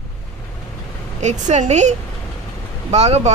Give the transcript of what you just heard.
Eggs అండి బాగా.